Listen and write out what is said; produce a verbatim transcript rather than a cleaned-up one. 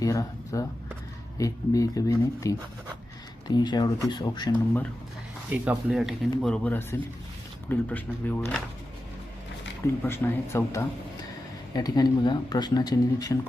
तेराचा एक, बे एक बे एक तीन, तीनशे अडतीस. ऑप्शन नंबर एक आपलं या ठिकाणी बरोबर असेल. पुढील प्रश्नाकडे वळूया. पुढील प्रश्न आहे चौथा. या ठिकाणी बघा, प्रश्नाचे निरीक्षण.